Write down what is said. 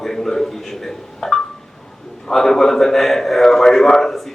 സൗകര്യങ്ങൾ ഒരുക്കിയിട്ടുണ്ട്. അതുപോലെ തന്നെ വഴിപാട്.